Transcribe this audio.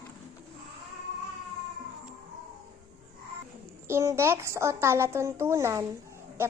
Index o talatuntunan.